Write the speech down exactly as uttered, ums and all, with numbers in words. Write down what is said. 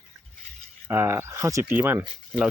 อ่าเฮาสิตีมันเรา